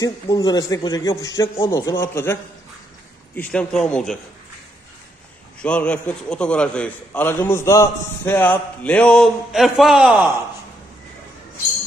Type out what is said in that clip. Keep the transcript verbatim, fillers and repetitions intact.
Bunun üzerine sinek bacak yapışacak. Ondan sonra atılacak. İşlem tamam olacak. Şu an Refleks Otogaraj'dayız. Aracımız da Seat Leon F R.